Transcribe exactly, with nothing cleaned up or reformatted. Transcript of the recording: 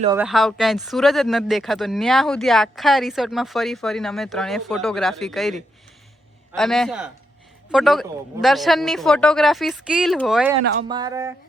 હવે હાવ ક્યાંય સૂરજ જ નથી દેખાતો. ન્યા સુધી આખા રિસોર્ટમાં ફરી ફરીને અમે ત્રણેય ફોટોગ્રાફી કરી અને ફોટો દર્શનની ફોટોગ્રાફી સ્કિલ હોય અને અમારે.